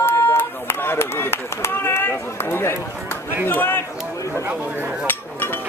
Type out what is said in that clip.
No matter who the pitcher is, it doesn't matter. Well, yeah.